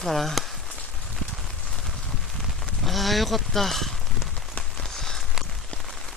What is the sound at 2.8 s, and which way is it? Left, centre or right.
Speech, centre.